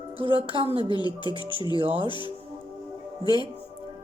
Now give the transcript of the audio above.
Bu rakamla birlikte küçülüyor ve